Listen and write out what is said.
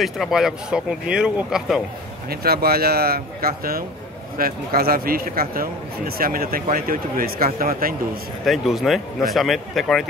Vocês trabalham só com dinheiro ou cartão? A gente trabalha cartão, certo? No caso à vista, cartão, financiamento até em 48 vezes, cartão até em 12. Até em 12, né? Financiamento até 48.